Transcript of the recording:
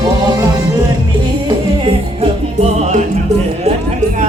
บอกลำคืนนี้ เถิงบ่ทั้งเถินทั้งง